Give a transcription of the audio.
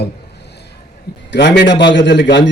ಗ್ರಾಮೀಣ ಭಾಗದಲ್ಲಿ ಗಾಂಧಿ.